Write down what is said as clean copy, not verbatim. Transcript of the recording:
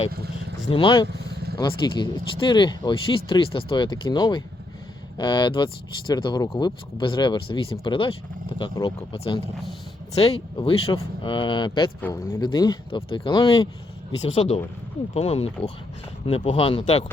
Знімаю. А наскільки? 4, ой, 6300 стоїть такий новий. 24-го року випуску, без реверса, 8 передач, така коробка по центру. Цей вийшов 5,5 людині, тобто економії 800 доларів. Ну, по-моєму, неплохо. Непогано. Так.